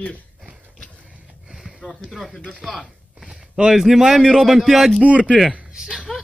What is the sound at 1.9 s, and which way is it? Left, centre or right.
Speech, centre.